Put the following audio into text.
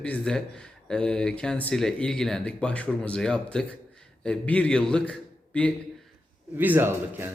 Biz de kendisiyle ilgilendik, başvurumuzu yaptık. Bir yıllık bir vize aldık yani.